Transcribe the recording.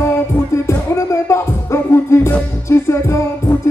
Don't put it there. Oh, remember? Don't put it there. She said, don't put it.